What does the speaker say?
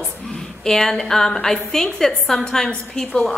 And I think that sometimes people